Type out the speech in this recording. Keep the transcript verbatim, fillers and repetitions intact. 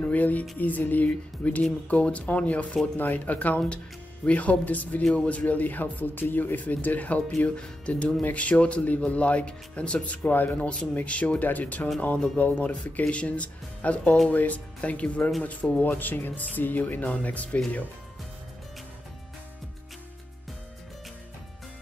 Really easily redeem codes on your Fortnite account. We hope this video was really helpful to you. If it did help you, then do make sure to leave a like and subscribe, and also make sure that you turn on the bell notifications. As always, thank you very much for watching and see you in our next video.